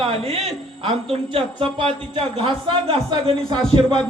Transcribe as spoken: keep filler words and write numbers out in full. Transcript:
आली आणि तुमच्या चपातीच्या घासा घासा गणिस आशीर्वाद.